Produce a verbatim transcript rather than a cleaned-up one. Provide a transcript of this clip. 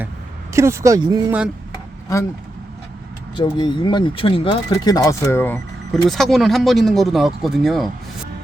키로수가 육만 한 저기 육만 육천인가 그렇게 나왔어요. 그리고 사고는 한 번 있는 거로 나왔거든요.